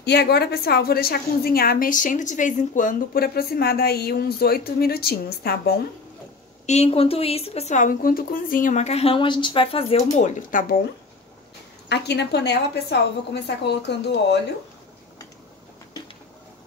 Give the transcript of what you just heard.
E agora, pessoal, vou deixar cozinhar mexendo de vez em quando por aproximado aí uns 8 minutinhos, tá bom? E enquanto isso, pessoal, enquanto cozinha o macarrão, a gente vai fazer o molho, tá bom? Aqui na panela, pessoal, eu vou começar colocando óleo.